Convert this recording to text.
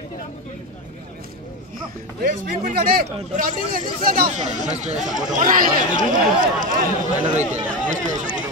என்ன ரோஹித்?